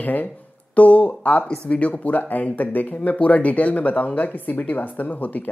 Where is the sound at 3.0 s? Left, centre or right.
Left.